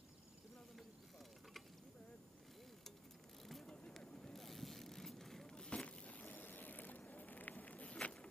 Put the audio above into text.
Tym razem będzie sypało. Nie dotykać mi tej ramy.